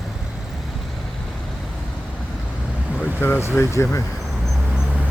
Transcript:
No i teraz wejdziemy.